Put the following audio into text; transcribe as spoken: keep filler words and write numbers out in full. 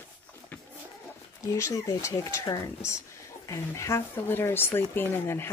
Usually they take turns, and half the litter is sleeping and then half